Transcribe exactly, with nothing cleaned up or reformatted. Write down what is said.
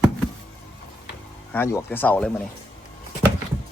หาหยวกแต่เช้าเลยมื้อนี้